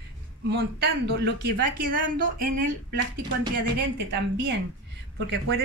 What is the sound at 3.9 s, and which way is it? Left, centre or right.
A man's voice, right.